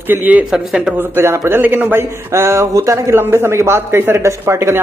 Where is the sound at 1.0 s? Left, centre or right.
Right.